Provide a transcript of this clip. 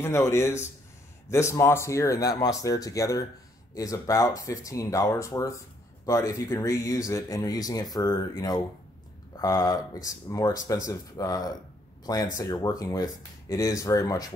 Even though it is, this moss here and that moss there together is about $15 worth. But if you can reuse it and you're using it for, you know, more expensive plants that you're working with, it is very much